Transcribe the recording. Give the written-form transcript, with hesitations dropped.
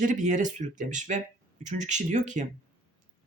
Bir yere sürüklemiş ve üçüncü kişi diyor ki